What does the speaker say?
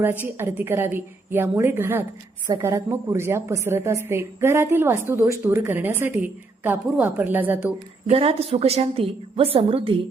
आरती करावी. यामुळे घरात सकारात्मक ऊर्जा पसरत असते. घरातील वास्तुदोष दूर करण्यासाठी कापूर वापरला जातो. घरात सुखशांती व समृद्धी.